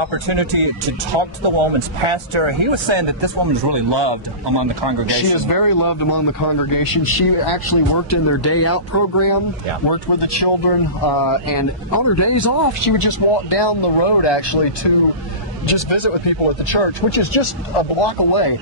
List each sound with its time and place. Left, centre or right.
0.0 s speech: right
5.3 s speech: left
8.1 s speech: left
9.8 s speech: left
18.3 s speech: left